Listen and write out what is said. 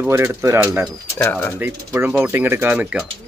പോലെ എടുത്ത ഒരാളുണ്ടായിരുന്നു. അവന്റെ ഇപ്പോഴും പൗട്ടിങ് എടുക്കാതെ നിൽക്കാം.